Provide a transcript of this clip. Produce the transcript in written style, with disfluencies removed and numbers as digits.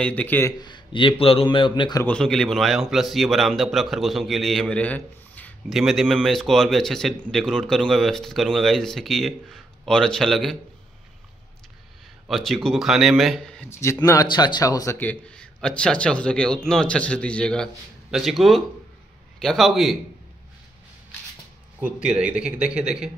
देखिए ये पूरा रूम मैं अपने खरगोशों के लिए बनवाया हूँ, प्लस ये बरामदा पूरा खरगोशों के लिए है मेरे है। धीमे धीमे मैं इसको और भी अच्छे से डेकोरेट करूँगा, व्यवस्थित करूँगा गाइस, जिससे कि ये और अच्छा लगे। और चीकू को खाने में जितना अच्छा अच्छा हो सके, अच्छा अच्छा हो सके उतना अच्छा अच्छा दीजिएगा ना। चीकू क्या खाओगी? कूदती रहेगी, देखिए देखिए देखिए।